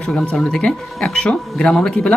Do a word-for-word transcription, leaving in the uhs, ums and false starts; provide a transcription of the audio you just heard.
একশো গ্রাম চালনি থেকে একশো গ্রাম আমরা কি পেলাম?